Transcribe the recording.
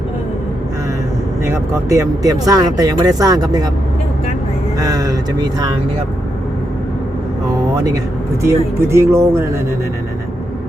เออ นี่ครับก็เตรียมสร้างครับแต่ยังไม่ได้สร้างครับนี่ครับ ที่เขากั้นไว้ จะมีทางนี่ครับ อ๋อนี่ไงพื้นที่โล่งนั่นนั่นนั่นนั่นนั่น